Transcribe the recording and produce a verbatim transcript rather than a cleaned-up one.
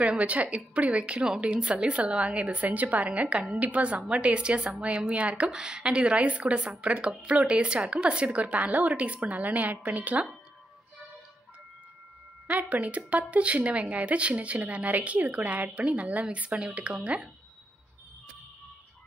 குழம்பு வச்சா இப்படி வைக்கணும் அப்படின்னு சொல்லி சொல்லுவாங்க. இதை செஞ்சு பாருங்கள், கண்டிப்பாக செம்ம டேஸ்டியாக செம்ம எம்மியாக இருக்கும். அண்ட் இது ரைஸ் கூட சாப்பிட்றதுக்கு அவ்வளோ டேஸ்ட்டாக இருக்கும். ஃபஸ்ட் இதுக்கு ஒரு பேனில் ஒரு டீஸ்பூன் நல்லெண்ணெய் ஆட் பண்ணிக்கலாம். ஆட் பண்ணிவிட்டு பத்து சின்ன வெங்காயத்தை சின்ன சின்னதாக நறுக்கி இது கூட ஆட் பண்ணி நல்லா மிக்ஸ் பண்ணி விட்டுக்கோங்க.